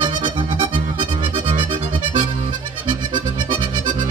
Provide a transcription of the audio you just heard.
(no speech)